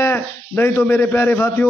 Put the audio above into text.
नहीं तो मेरे प्यारे साथियों।